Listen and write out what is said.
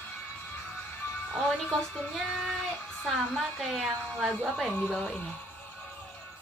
Oh, ini kostumnya sama kayak yang lagu apa yang dibawain ya?